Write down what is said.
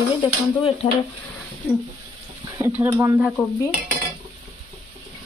ଦେଖନ୍ତୁ, ଏଠାରେ ବନ୍ଧାକୋବି।